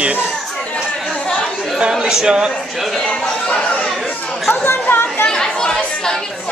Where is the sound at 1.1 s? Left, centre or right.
Left.